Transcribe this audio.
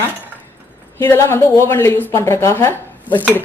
இதெல்லாம் வந்து ஓவனில் யூஸ் பண்ணுறதுக்காக வச்சிருக்கேன்.